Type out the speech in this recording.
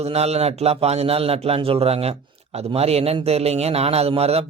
20 நாளில் நட்டலாம், 15 நாள் நட்டலான்னு சொல்கிறாங்க. அது மாதிரி என்னன்னு தெரியலைங்க. நானும் அது மாதிரி தான்.